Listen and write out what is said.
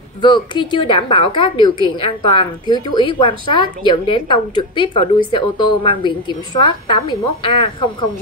Vượt khi chưa đảm bảo các điều kiện an toàn, thiếu chú ý quan sát dẫn đến tông trực tiếp vào đuôi xe ô tô mang biển kiểm soát 81A004.